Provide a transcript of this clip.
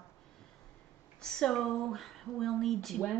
So we'll need to.